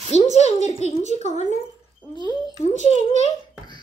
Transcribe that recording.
இஞ்சி எங்க இருக்கு? இஞ்சி காணோம். இஞ்சி எங்க?